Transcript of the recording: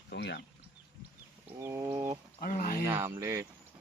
สองอย่าง โอ้ อะไร มีน้ำเลย